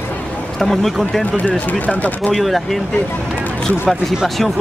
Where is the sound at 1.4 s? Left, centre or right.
Left.